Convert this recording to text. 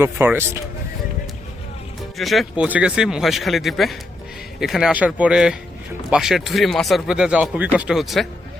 Forest. শেষে পৌঁছে গেছি মহেশখালী দ্বীপে। এখানে আসার পরে বাঁশের তৈরি মাচার উপরে যাওয়া খুবই কষ্ট হচ্ছে।